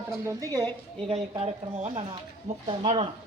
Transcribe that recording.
ಕಾರ್ಯಕ್ರಮದೊಂದಿಗೆ ಈಗ ಈ ಕಾರ್ಯಕ್ರಮವನ್ನು ನಾವು ಮುಕ್ತಾಯ ಮಾಡೋಣ.